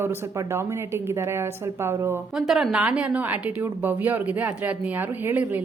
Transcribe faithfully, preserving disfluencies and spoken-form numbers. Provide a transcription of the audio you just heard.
ಅವರು ಸ್ವಲ್ಪ ಡಾಮಿನೇಟಿಂಗ್ ಇದ್ದಾರೆ, ಸ್ವಲ್ಪ ಅವರು ಒಂಥರ ನಾನೇ ಅನ್ನೋ ಆಟಿಟ್ಯೂಡ್ ಭವ್ಯ ಅವ್ರಿಗಿದೆ. ಆದ್ರೆ ಅದನ್ನ ಯಾರು ಹೇಳಿರ್ಲಿಲ್ಲ.